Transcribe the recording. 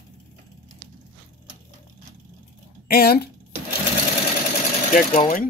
And get going.